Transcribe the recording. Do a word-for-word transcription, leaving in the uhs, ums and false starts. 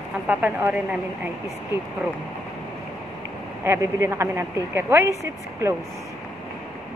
Ang papanoorin namin ay Escape Room. Kaya bibili na kami ng ticket. Why is it closed?